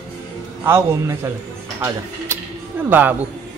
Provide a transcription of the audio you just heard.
आओ घूमने चले, आ जा बाबू।